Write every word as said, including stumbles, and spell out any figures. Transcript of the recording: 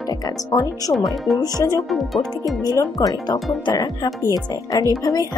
একটা কাজ। অনেক সময় পুরুষরা যখন উপর থেকে মিলন করে তখন তারা হাঁপিয়ে যায়, আর এভাবে।